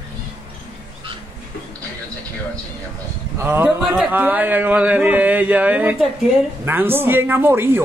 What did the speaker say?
Que yo te quiero a ti, mi amor. Yo no te quiero. Ay, cómo se ríe ella, Yo no te quiero. Nancy en amorío.